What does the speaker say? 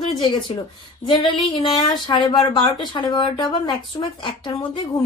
ধরে জেগেছিল। জেনারেলি ইনায়া 12:30, 12টা 12:30 বা max two max 1টার মধ্যে ঘুমিয়ে।